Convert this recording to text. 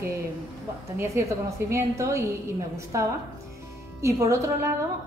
Que, bueno, tenía cierto conocimiento y me gustaba. Y por otro lado,